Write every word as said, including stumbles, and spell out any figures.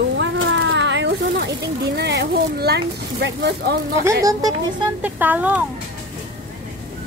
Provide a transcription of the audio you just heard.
Don't want lah. I also not eating dinner at home. Lunch, breakfast, all not at Then don't take home. This one, take talong.